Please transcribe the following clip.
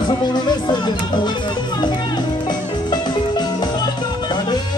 Sumulule sente tukuwe.